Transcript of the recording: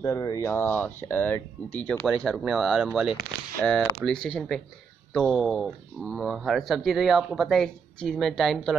उधर यहाँ टी चौक वाले शाहरुख आलम वाले पुलिस स्टेशन पे। तो हर सब चीज़ तो ये आपको पता है, इस चीज़ में टाइम तो।